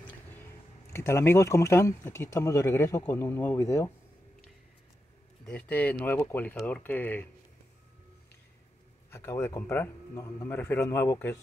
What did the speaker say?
¿Qué tal, amigos? ¿Cómo están? Aquí estamos de regreso con un nuevo video de este nuevo ecualizador que acabo de comprar. No me refiero a nuevo, que es